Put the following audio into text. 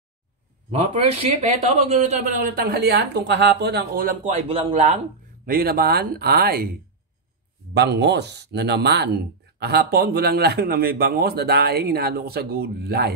Mga first ship, eto, magluluto naman ako ng tanghalian. Kung kahapon ang ulam ko ay bulanglang, ngayon naman ay bangos na naman. Kahapon, bulanglang na may bangos na daing, hinalo ko sa gulay.